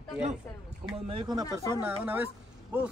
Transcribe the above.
No, como me dijo una persona una vez, vos.